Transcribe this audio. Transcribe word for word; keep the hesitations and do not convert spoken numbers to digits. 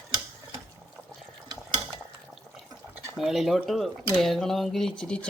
മേളിലോട്ട് വേകണമെങ്കിൽ ഇച്ചിരി.